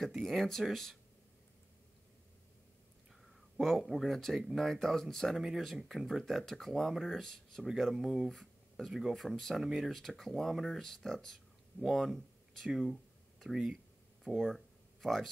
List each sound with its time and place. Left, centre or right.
0.0 s speech: centre
3.5 s speech: centre
7.6 s speech: centre
14.2 s a sound: centre